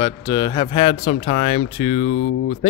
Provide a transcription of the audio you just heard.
But have had some time to think.